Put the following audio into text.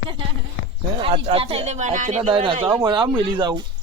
હે, આ કેટલા દાડે નાચો? આવું મને આમ મેલી જાવું.